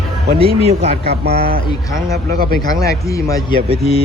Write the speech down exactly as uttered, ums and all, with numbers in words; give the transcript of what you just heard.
วันนี้มีโอกาสกลับมาอีกครั้งครับ แล้วก็เป็นครั้งแรกที่มาเหยียบเวที